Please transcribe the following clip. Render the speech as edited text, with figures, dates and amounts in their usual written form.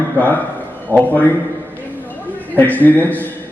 Car offering experience.